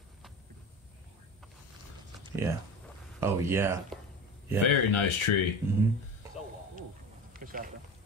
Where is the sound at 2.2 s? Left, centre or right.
Centre.